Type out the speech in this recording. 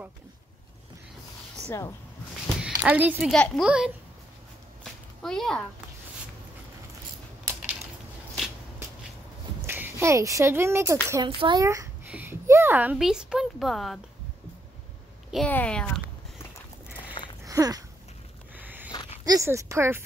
Broken. So, at least we got wood. Oh yeah. Hey, should we make a campfire? Yeah, and be SpongeBob. Yeah. Huh. This is perfect.